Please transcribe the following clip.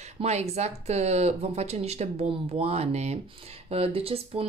Mai exact, vom face niște bomboane. De ce spun